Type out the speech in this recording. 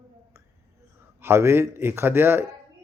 हवे एखाद्या.